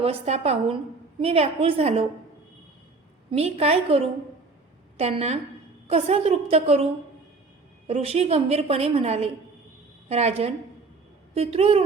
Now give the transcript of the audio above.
अवस्था पाहून मी व्याकुळ झालो. मी काय करू? त्यांना कसं तृप्त करू? ऋषी गंभीरपणे म्हणाले, राजन, पितृ.